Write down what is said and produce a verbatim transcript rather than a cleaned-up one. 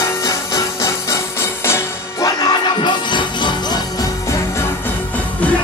One hand plus.